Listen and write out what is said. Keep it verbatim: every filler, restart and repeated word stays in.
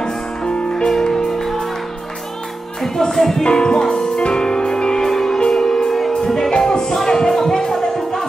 Esto es espiritual. Desde que tú sales por la puerta de tu casa.